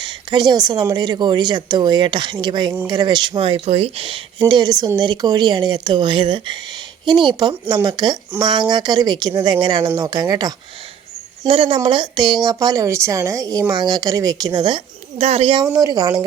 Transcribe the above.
കഴിഞ്ഞ ദിവസം നമ്മുടെ ഒരു കോഴി ചത്തുപോയി കേട്ടോ. എനിക്ക് ഭയങ്കര വിഷമമായിപ്പോയി. എന്റെ ഒരു സുന്ദരി കോഴിയാണ് ചത്തുപോയത്. ഇനിയിപ്പം നമുക്ക് മാങ്ങാക്കറി വെക്കുന്നത് എങ്ങനെയാണെന്ന് നോക്കാം കേട്ടോ. അന്നേരം നമ്മൾ തേങ്ങാപ്പാൽ ഒഴിച്ചാണ് ഈ മാങ്ങാക്കറി വെക്കുന്നത്. ഇതറിയാവുന്നവർ കാണും.